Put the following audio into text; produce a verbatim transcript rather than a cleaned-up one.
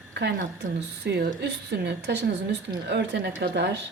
Kaynattığınız suyu üstünü, taşınızın üstünü örtene kadar.